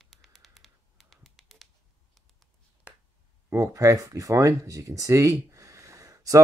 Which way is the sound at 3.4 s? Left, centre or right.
Right.